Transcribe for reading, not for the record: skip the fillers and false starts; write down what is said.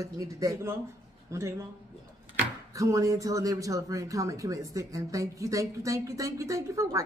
With me today. Take them off? Want to take them off? Yeah. Come on in, tell a neighbor, tell a friend, comment, commit, and stick. And thank you, thank you, thank you, thank you, thank you for watching.